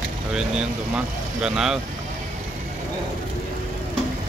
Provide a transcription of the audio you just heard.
Está viniendo más ganado.